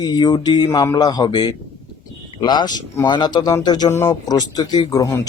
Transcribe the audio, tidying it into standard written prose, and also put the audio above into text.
UD মামলা হবে। লাশ ময়নাতদন্তের জন্য প্রস্তুতি গ্রহণ।